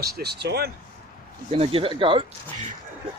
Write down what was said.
This time. You're going to give it a go.